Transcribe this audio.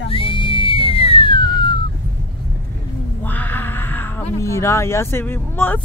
Wow, mira, ya se ve más.